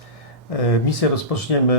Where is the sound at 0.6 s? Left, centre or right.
Left.